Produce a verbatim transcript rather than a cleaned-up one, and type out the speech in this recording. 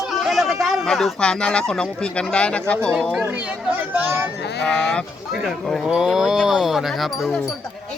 มาดูความน่ารักของน้องบุญพิงกันได้นะครับผม ครับ โอ้โหนะครับดู